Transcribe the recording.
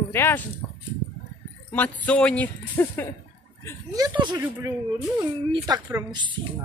Ряженку, мацони. Я тоже люблю, ну, не так прям уж сильно.